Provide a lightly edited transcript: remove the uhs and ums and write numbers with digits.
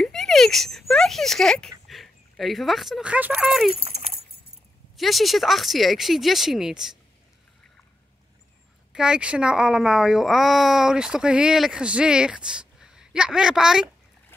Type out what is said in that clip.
Phoenix, maak je eens gek. Even wachten nog, ga eens bij Arie. Jessie zit achter je, ik zie Jessie niet. Kijk ze nou allemaal, joh. Oh, dit is toch een heerlijk gezicht. Ja, werp Arie.